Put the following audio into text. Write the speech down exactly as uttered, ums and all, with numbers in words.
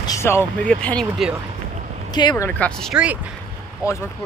So maybe a penny would do. Okay, we're gonna cross the street. Always work.